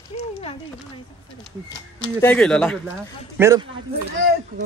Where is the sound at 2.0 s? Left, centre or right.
Centre.